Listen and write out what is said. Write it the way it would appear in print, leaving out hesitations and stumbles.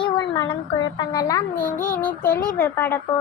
உன் மனம் குழப்பங்கள்லாம் நீங்கி இனி தெளிவுபட.